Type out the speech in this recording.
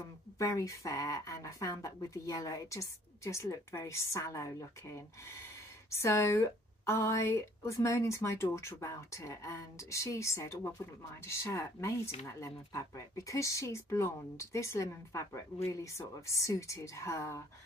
I'm very fair, and I found that with the yellow it just looked very sallow looking. So I was moaning to my daughter about it, and she said, oh, I wouldn't mind a shirt made in that lemon fabric. Because she's blonde, this lemon fabric really sort of suited her.